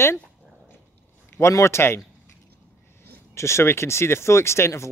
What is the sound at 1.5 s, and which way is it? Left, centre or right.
Speech, left.